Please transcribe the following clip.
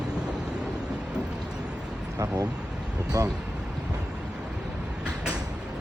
ครับผม ถูกต้อง